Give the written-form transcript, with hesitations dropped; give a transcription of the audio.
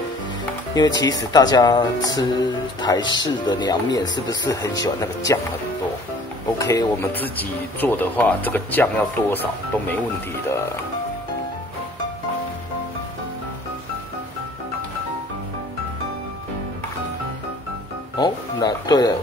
因为其实大家吃台式的凉面，是不是很喜欢那个酱很多？OK，我们自己做的话，这个酱要多少都没问题的。哦，那对了。